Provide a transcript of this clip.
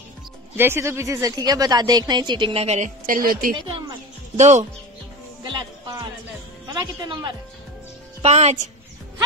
जैसे तो पीछे से, ठीक है, बता, देखना ही चीटिंग ना करे। चल ज्योति। 2। गलत। 5। बता कितने नंबर? 5।